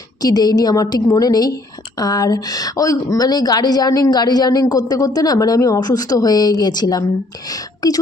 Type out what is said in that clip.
কি দেইনি আমার ঠিক মনে নেই। আর ওই মানে গাড়ি জার্নি করতে করতে না মানে আমি অসুস্থ হয়ে গেছিলাম। কিছু।